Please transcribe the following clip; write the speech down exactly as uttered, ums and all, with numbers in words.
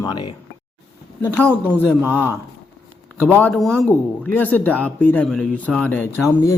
ပါတယ်။နှစ်ထောင့်သုံးဆယ်မှာကမ္ဘာတဝန်းကိုလျှပ်စစ်ဓာတ်အားပေးနိုင်မယ်လို့ယူဆရတဲ့ဂျာမနီရဲ့